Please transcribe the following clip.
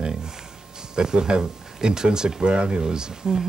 That will have intrinsic values.